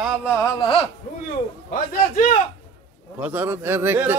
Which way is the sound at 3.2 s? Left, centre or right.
Centre.